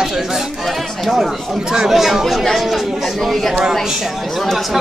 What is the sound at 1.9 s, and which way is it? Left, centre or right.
Speech, centre.